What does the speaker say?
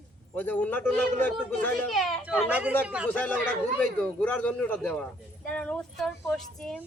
ওই যে উন্না টুন্না গুলো একটু গুছাইলে, উন্নাগুলো একটু গুছাইলে ওটা ঘুরবেই তো, ঘোরার জন্য ওটা দেওয়া। দাঁড়ান, উত্তর পশ্চিম।